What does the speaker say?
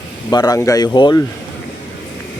Barangay Hall.